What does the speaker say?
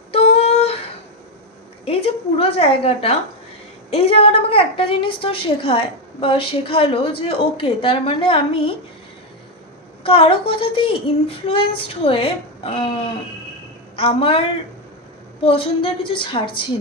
তো এই যে পুরো জায়গাটা, এই জায়গাটা আমাকে একটা জিনিস তো শেখায় বা শেখালো যে ওকে, তার মানে আমি কারো কথাতেই ইনফ্লুয়েসড হয়ে আমার পছন্দের কিছু ছাড়ছি।